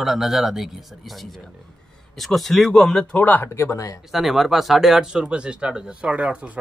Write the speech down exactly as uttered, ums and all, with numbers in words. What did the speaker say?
थोड़ा नजारा देखिए सर इस चीज का। इसको स्लीव को हमने थोड़ा हटके बनाया है। पाकिस्तानी हमारे पास साढ़े आठ सौ रुपए से स्टार्ट हो जाता है। साढ़े आठ सौ।